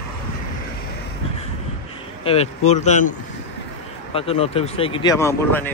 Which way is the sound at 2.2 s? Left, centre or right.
Centre.